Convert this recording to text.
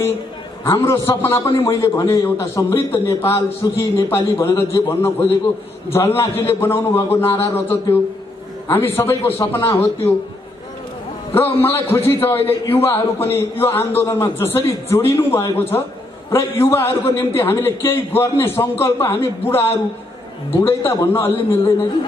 हाम्रो सपना पनि मैले भने एउटा समृद्ध नेपाल, सुखी नेपाली भनेर जे भन्न खोजेको झलनाथजीले बनाउनु भएको नारा रहेछ त्यो। हामी सबैको सपना हो त्यो। र मलाई खुसी छ अहिले युवाहरू पनि यो आन्दोलनमा जसरी जोडिनु भएको छ र युवाहरूको निम्ति हामीले केही गर्ने संकल्प, हामी बुढाहरू, बुढै त भन्न अलि मिल्दैन कि।